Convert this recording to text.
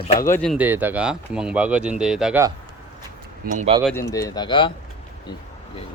막아진 데에다가, 구멍 막아진 데에다가.